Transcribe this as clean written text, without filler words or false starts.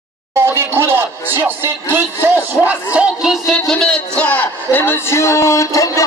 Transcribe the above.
Découdre sur ces 267 mètres. Et monsieur Tom.